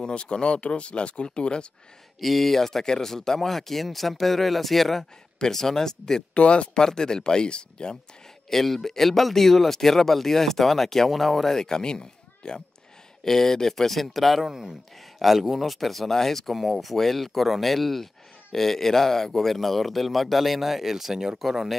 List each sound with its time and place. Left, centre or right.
0.0 s speech: left
2.1 s speech: centre
6.3 s speech: left
8.5 s speech: centre
13.2 s speech: centre
14.5 s speech: centre